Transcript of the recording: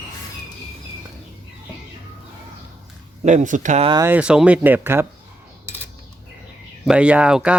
เล่มสุดท้ายทรงมีดเหน็บครับ ใบยาว